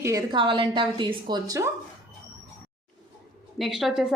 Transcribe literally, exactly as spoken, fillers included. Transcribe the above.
ఏది కావాలంటే అవి తీసుకోవచ్చు. నెక్స్ట్ వచ్చేసి.